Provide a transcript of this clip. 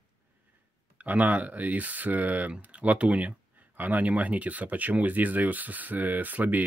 Она из латуни. Она не магнитится. Почему здесь дает слабее?